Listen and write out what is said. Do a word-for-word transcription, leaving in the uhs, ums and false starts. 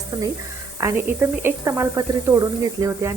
नाही. आणि इथं मी एक तमालपत्री तोडून घेतली होती. आणि.